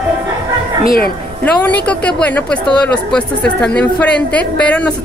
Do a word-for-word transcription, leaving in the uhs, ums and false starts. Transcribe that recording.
Miren, lo único que bueno, pues todos los puestos están enfrente, pero nosotros